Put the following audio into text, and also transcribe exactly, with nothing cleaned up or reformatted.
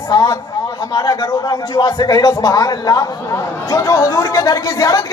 साथ हमारा घर होगा। ऊंची आवाज से कहेगा सुभान अल्लाह। जो जो हुजूर के दर की ज़ियारत।